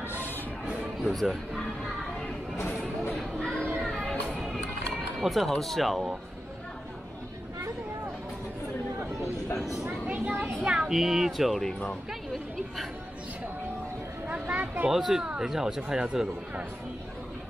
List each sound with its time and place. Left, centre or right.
0.7 s music: centre
1.3 s speech: centre
3.3 s a sound: centre
3.8 s music: centre
5.2 s speech: centre
9.6 s a sound: centre
10.0 s children playing: right
10.6 s speech: centre
14.4 s a sound: right
14.9 s speech: centre